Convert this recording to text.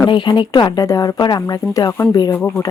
আমরা এখানে একটু আড্ডা দেওয়ার পর আমরা কিন্তু এখন বের হবো।